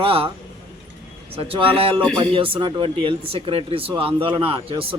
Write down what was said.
సచివాలయాల్లో పనిచేస్తున్నటువంటి health secretaries ఆందోళన చేస్తున్నారు.